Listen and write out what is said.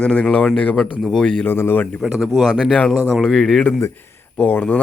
നിങ്ങളുടെ വണ്ടിയൊക്കെ പെട്ടെന്ന് പോയില്ലോ എന്നുള്ള വണ്ടി പെട്ടെന്ന് പോകാൻ തന്നെയാണല്ലോ നമ്മൾ വീഡിയോ ഇടുന്നത്. പോകണമെന്ന്.